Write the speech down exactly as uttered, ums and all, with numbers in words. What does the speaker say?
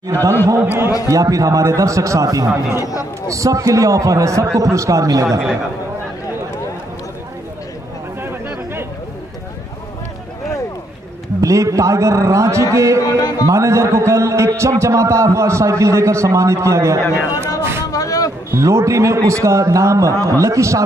दल हो या फिर हमारे दर्शक साथी हों, सबके लिए ऑफर है, सबको पुरस्कार मिलेगा। ब्लैक टाइगर रांची के मैनेजर को कल एक चमचमाता हुआ साइकिल देकर सम्मानित किया गया। लॉटरी में उसका नाम लकी।